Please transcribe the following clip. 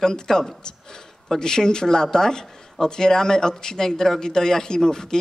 Kątkowic. Po 10 latach otwieramy odcinek drogi do Jachimówki.